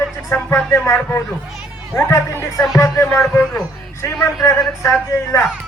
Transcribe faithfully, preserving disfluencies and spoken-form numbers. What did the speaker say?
ಸಂಪಾದನೆ ಮಾಡ್ಬೋದು, ಊಟ ತಿಂಡಿಗೆ ಸಂಪಾದನೆ ಮಾಡ್ಬೋದು, ಶ್ರೀಮಂತರಾಗೋದಕ್ಕೆ ಸಾಧ್ಯ ಇಲ್ಲ.